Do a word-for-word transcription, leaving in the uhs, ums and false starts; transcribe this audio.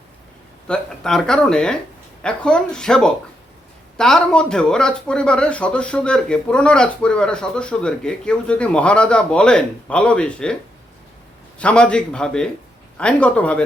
তা- তার কারণে এখন সেবক, তার মধ্যেও রাজপরিবারের সদস্যদেরকে, পুরনো রাজপরিবারের সদস্যদেরকে কেউ যদি মহারাজা বলেন ভালোবেসে, সামাজিকভাবে, আইনগতভাবে।